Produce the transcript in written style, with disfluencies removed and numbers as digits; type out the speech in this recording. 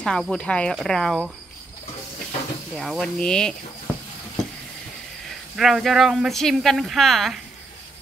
ชาวภูไทยเรา เดี๋ยววันนี้ เราจะลองมาชิมกันค่ะ